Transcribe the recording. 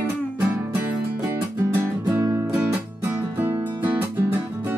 (no speech)